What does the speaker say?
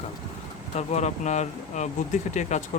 তারপর আপনার বুদ্ধি খাটিয়ে কাজ করুন।